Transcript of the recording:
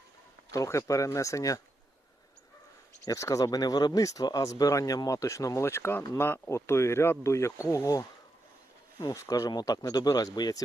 Трохи перенесення, я б сказав би, не виробництва, а збирання маточного молочка на отой ряд, до якого, ну, скажімо так, не добираюсь, бо я ці.